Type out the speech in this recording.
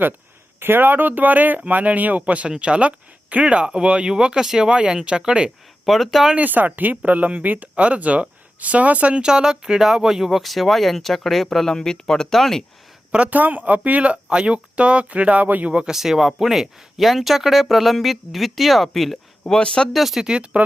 खेळाडूद्वारे माननीय उपसंचालक, क्रीडा व युवक सेवा यांच्याकडे पडताळणीसाठी प्रलंबित अर्ज, सहसंचालक, क्रीडा व युवक सेवा यांच्याकडे प्रलंबित पडताळणी, प्रथम अपील आयुक्त, क्रीडा व युवक सेवा, पुणे यांच्याकडे प्रलंबित द्वितीय अपील व सद्यस्थितीत.